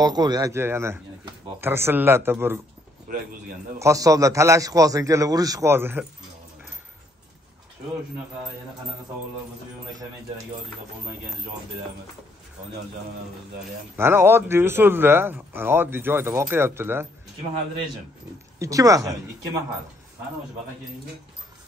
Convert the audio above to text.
Boqavering aka, yana Yana ketib boq. Tirsillatib bir Yurak buzganda. Qassoblar talashib qolsin, kelib urushib qolsin. Shunaqa yana qanaqa savollar bo'lsa, bemalol kommentariyaga yozinglar, qo'ldan kelgancha javob beramiz. Doniyor jonlar o'zlari ham. Mana oddiy usulda, mana oddiy joyda boqyaptilar. Ikki mahal rejim. Ikki mahal. Ikki mahal. Mana o'sha baqa kelinglar.